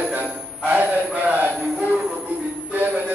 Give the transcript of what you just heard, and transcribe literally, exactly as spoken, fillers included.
Ɗan a heɓay baraji wuurɗo duuɓi temedere.